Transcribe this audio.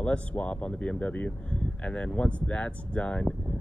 LS swap on the BMW. And then once that's done,